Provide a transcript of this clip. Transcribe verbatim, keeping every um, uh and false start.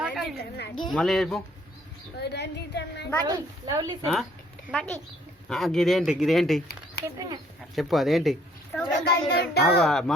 మళ్ళీ చెప్పు. ఆ? ఆ, గిదేంటి గిదేంటి చెప్పు, అదేంటి? ఆగు.